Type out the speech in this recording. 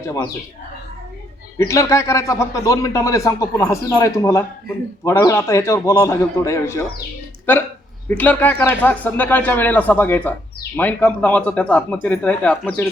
माणसाची. हिटलर काय करायचा, फक्त 2 मिनिटांमध्ये सांगतो, पुन्हा हसविणार आहे तुम्हाला, पण थोडा वेळ आता ह्याच्यावर बोलावं लागेल थोडं या विषयावर. तर हिटलर काय करायचा, संध्याकाळच्या वेळेला सभा घ्यायचा. माइन काम्फ नावाचं त्याचं आत्मचरित्र आहे, त्या आत्मचरित्र.